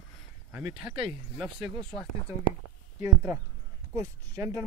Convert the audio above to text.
हामी ठ्याक्कै लप्सेको स्वास्थ्य चौकी केन्द्रको सेन्टर।